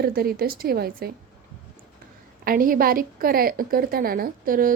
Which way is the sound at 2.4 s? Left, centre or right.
Right.